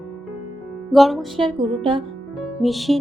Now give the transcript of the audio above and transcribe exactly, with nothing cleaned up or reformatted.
গরম মশলার গুঁড়োটা মিশিয়ে।